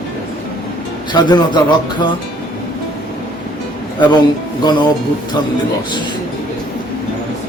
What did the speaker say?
স্বাধীনতা রক্ষা এবং গণ অভ্যুত্থান দিবস।